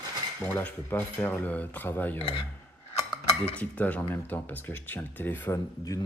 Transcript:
Bon là, je peux pas faire le travail d'étiquetage en même temps parce que je tiens le téléphone d'une